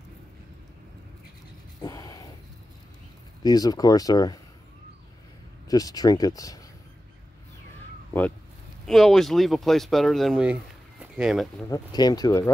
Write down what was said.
These, of course, are just trinkets. But we always leave a place better than we came to it, right?